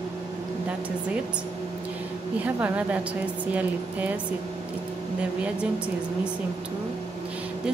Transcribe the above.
That is it. We have another test here, lipase. The reagent is missing too. This